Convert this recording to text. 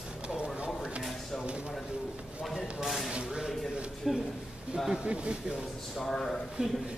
over and over again, so we want to do one hit and run and really give it to who we feel is the star of the community.